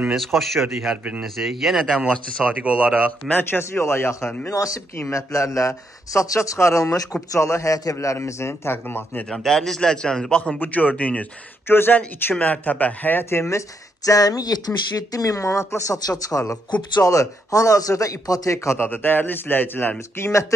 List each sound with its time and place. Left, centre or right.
0.1 s a man's voice: centre
2.4 s speech: right
3.3 s speech: left
4.5 s speech: left
5.1 s speech: left
8.2 s speech: left
9.3 s a man's voice: centre
10.6 s speech: left
11.6 s speech: left
12.3 s speech: left
13.2 s speech: left
18.8 s a man's voice: left
20.2 s speech: left